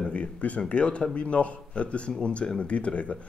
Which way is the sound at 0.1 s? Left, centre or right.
Left.